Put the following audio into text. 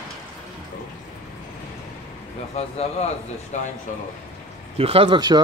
וחזרה זה 2-3. תלחץ בבקשה.